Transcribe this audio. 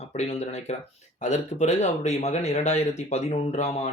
அப்படின்னு வந்து நினைக்கிறேன். அதற்கு பிறகு அவருடைய மகன் 2011ஆம்.